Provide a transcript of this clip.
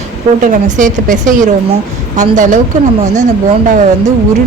போட்டு நம்ம சேர்த்து பிசைகிறோமோ அந்த அளவுக்கு நம்ம வந்து அந்த போண்டாவை வந்து.